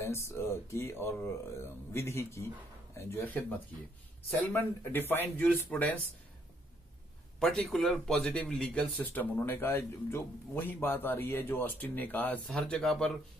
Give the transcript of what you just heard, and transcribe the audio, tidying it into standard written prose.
की और विधि की जो है खिदमत की है। Salmond defined jurisprudence particular positive legal system। उन्होंने कहा, जो वही बात आ रही है जो ऑस्टिन ने कहा, हर जगह पर।